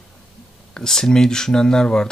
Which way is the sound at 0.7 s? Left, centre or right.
Centre.